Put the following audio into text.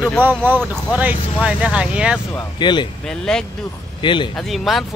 মই দুখত আহিছো, মই এনে হাঁহিয়ে আছো আৰু। কেলে? বেলেগ দুখ। কেলে? আজি ইমান।